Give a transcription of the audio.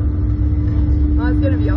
Oh, it's gonna be